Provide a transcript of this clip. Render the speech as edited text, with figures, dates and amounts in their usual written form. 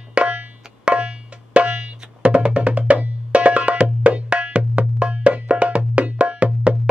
(no speech)